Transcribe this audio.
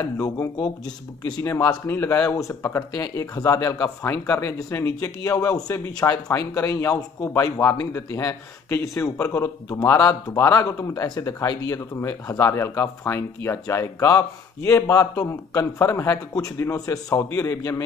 लोगों को जिस किसी ने मास्क नहीं लगाया वो उसे पकड़ते हैं, 1000 रियाल का फ़ाइन कर रहे हैं। जिसने नीचे किया हुआ है उससे भी शायद फ़ाइन करें या उसको बाई वार्निंग देते हैं कि इसे ऊपर करो, दोबारा दोबारा अगर तुम ऐसे दिखाई दिए तो तुम्हें 1000 रियाल का फ़ाइन किया जाएगा। ये बात तो कन्फर्म है कि कुछ दिनों से सऊदी अरेबिया में।